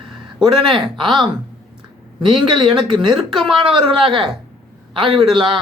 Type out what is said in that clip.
உடனே ஆம், நீங்கள் எனக்கு நெருக்கமானவர்களாக ஆகிவிடலாம்.